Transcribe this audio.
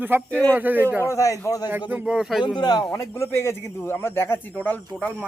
সবথেকে বড় সাইজ এটা। বড় সাইজ, বড় সাইজ। একদম বড় সাইজ। বন্ধুরা, অনেকগুলো পেয়ে গেছি কিন্তু আমরা দেখাচ্ছি টোটাল।